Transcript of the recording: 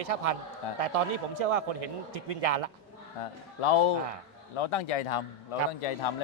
ชะพันธ์แต่ตอนนี้ผมเชื่อว่าคนเห็นจิตวิญญาณละ เราตั้งใจทำเราตั้งใจทำ